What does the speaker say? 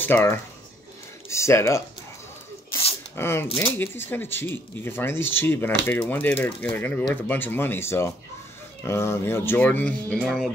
Star set up. Man, you get these kind of cheap. You can find these cheap, and I figure one day they're going to be worth a bunch of money. So, you know, Jordan, the normal.